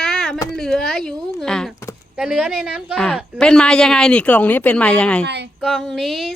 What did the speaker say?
มันเหลืออยู่เงินน่ะแต่เหลือในนั้นก็ เป็นมายังไงนี่กล่องนี้เป็นมายังไง กล่องนี้